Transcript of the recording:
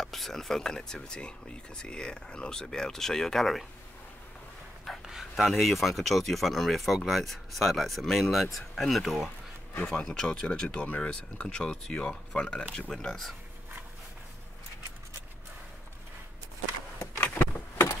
Apps and phone connectivity, where you can see here, and also be able to show you a gallery. Down here you'll find controls to your front and rear fog lights, side lights and main lights, and the door. You'll find controls to your electric door mirrors and controls to your front electric windows.